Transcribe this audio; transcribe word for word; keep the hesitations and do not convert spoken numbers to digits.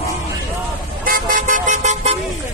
(no speech)